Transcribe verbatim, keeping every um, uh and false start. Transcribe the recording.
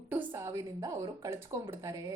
ಹುಟ್ಟು ಸಾವಿನಿಂದ ಅವರು ಕಳಚ್ಕೊಂಡ್ಬಿಡ್ತಾರೆ.